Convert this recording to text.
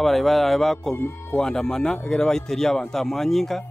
Abarai baye bakoandamana egere baiterie abanto amanyinga.